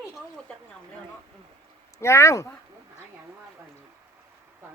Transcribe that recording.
เขาหูจักหยำแล้วเนาะ ยัง หาอย่างว่าอัน